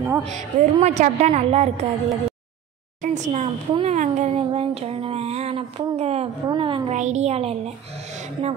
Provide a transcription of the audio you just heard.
வெறுமை சாப்பிட்டா நல்லா இருக்காது. ஃப்ரெண்ட்ஸ், நான் பூனை வாங்குறேன்னு சொல்லுவேன். ஆனால் பூனை வாங்குற ஐடியாவில் இல்லை. நான்.